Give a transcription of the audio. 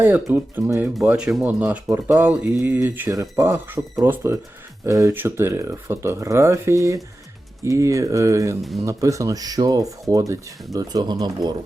Тут ми бачимо наш портал і черепашок, просто 4 фотографії, і написано, що входить до цього набору.